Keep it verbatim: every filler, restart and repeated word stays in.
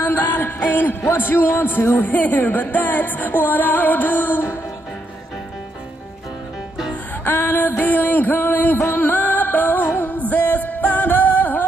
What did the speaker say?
And that ain't what you want to hear, but that's what I'll do. And a feeling coming from my bones says find a